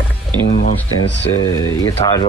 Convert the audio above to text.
Yngwie Malmsteens gitarr.